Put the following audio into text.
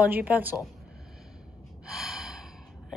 Spongy pencil.